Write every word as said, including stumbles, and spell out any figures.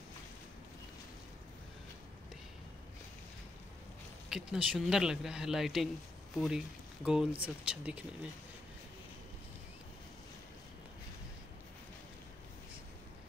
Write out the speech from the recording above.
कितना सुंदर लग रहा है लाइटिंग पूरी गोल से अच्छा दिखने में।